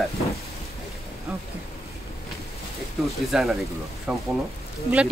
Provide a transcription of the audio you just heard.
ওকে, একটু ডিজাইনার এগুলো সম্পূর্ণ। এগুলো।